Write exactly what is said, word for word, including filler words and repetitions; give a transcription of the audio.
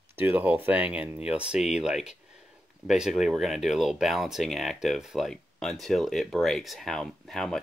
Do the whole thing, and you'll see, like, basically we're gonna do a little balancing act of, like, until it breaks, how, how much.